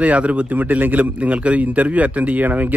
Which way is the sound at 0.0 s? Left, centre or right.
Right.